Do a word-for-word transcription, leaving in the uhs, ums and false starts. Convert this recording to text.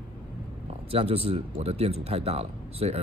好，这样就是我的电阻太大了，所以。